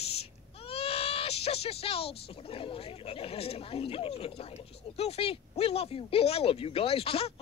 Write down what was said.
Shush yourselves. Goofy, we love you. Well, I love you guys.